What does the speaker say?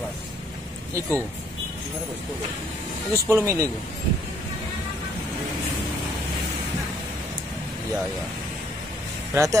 Iku. Iku 10 mili iku. Iya. Berarti.